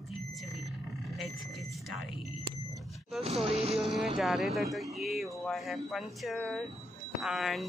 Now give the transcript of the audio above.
चलिए let's get started. तो थोड़ी में जा रहे थे तो ये हुआ है पंचर एंड।